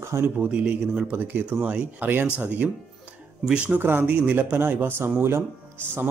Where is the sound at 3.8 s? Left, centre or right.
Right.